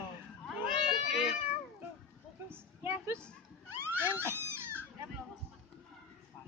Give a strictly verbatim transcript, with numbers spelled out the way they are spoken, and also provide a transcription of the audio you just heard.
Ya, terus.